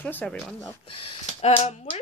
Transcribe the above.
Christmas, everyone, though. We're